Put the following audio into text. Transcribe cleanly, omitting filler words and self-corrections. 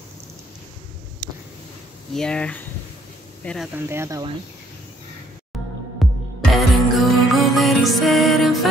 Yeah, better than the other one. Letting go of all that he said and.